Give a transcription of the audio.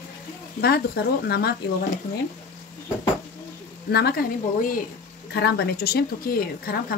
Баъд, духтаро, намак илова мекунем. Намака ҳамин болои карамба мечошем, то ки карам.